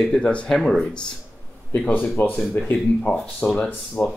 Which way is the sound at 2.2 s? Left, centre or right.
Left.